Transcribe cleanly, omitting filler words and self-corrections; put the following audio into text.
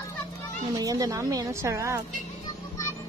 Yung merienda namin, ang sarap.